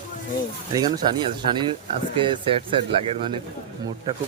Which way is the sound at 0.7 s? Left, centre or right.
Centre.